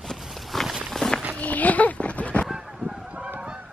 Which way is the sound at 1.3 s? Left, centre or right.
Left.